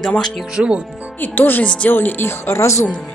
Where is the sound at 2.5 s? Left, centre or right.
Left.